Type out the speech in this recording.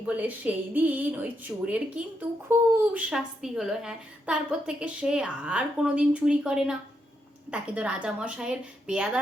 বলে সেই দিন ওই চোরের কিন্তু খুব শাস্তি হলো। হ্যাঁ, তারপর থেকে সে আর কোনোদিন চুরি করে না। তাকে তো রাজামশাইয়ের পেয়াদা।